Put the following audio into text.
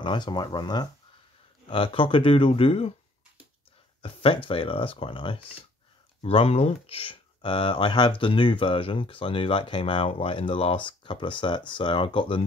Nice, I might run that. Cock-a-doodle-doo. Effect Veiler, that's quite nice. Rum Launch. I have the new version because I knew that came out like in the last couple of sets, so I got the